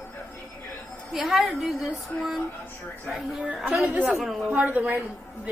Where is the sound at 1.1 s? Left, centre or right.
Centre.